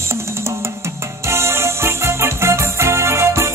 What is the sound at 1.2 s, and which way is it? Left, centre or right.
Music, right.